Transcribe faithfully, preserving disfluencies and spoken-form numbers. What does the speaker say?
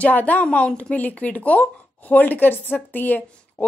ज़्यादा अमाउंट में लिक्विड को होल्ड कर सकती है।